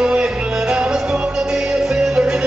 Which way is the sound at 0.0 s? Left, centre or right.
Centre.